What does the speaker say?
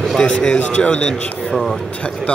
This is Joe Lynch for Tech.